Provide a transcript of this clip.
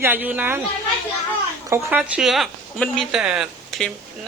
อย่าอยู่นาน เขาฆ่าเชื้อ มันมีแต่เคม